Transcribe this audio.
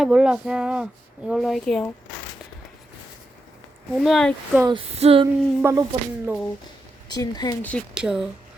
몰라, 그냥 이걸로 할게요. 오늘 할 것은 바로바로 진행시켜.